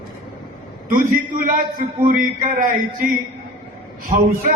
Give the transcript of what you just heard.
तुझी तुलाच पुरी करायची हौस.